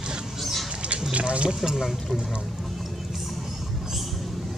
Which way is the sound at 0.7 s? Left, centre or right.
Right.